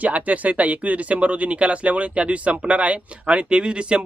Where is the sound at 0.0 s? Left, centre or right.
Right.